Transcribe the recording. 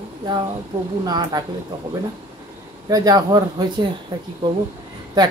যা প্রভু না ডাকলে তো হবে না, এটা যা হওয়ার হয়েছে, কী করবো। তা।